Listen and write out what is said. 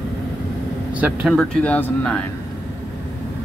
September 2009.